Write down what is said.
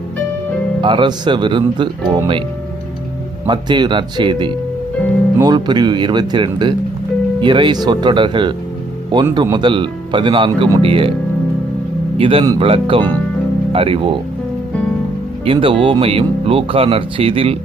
அரச விருந்து உவமை. மத்தேயு நற்செய்தி நூல் பிரிவு 22, இறை சொற்றொடர்கள் 1 முதல் 14 முடிய. இதன் விளக்கம் அறிவோ. இந்த உவமையும் லூக்கா நற்செய்தியில்.